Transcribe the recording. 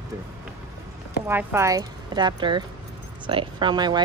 Wi-Fi adapter. It's like from my Wi-Fi.